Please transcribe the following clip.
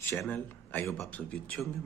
Channel. I hope आप सभी अच्छे होंगे।